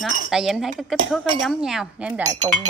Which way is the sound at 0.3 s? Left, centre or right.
Centre.